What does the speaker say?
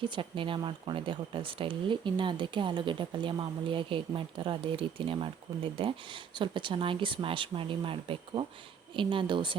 ಚಟ್ನಿನ ಮಾಡ್ಕೊಂಡಿದ್ದೆ ಹೋಟೆಲ್ ಸ್ಟೈಲಲ್ಲಿ. ಇನ್ನು ಅದಕ್ಕೆ ಆಲೂಗಡ್ಡೆ ಪಲ್ಯ ಮಾಮೂಲಿಯಾಗಿ ಹೇಗೆ ಮಾಡ್ತಾರೋ ಅದೇ ರೀತಿಯೇ ಮಾಡ್ಕೊಂಡಿದ್ದೆ. ಸ್ವಲ್ಪ ಚೆನ್ನಾಗಿ ಸ್ಮ್ಯಾಶ್ ಮಾಡಿ ಮಾಡಬೇಕು. ಇನ್ನು ದೋಸೆ.